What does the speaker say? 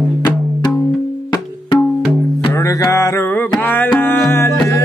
ढोडगारो भाइलाले।